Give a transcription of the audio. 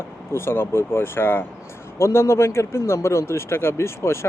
95 পয়সা। অন্যান্য ব্যাংকের পিন নাম্বারে 29 টাকা 20 পয়সা।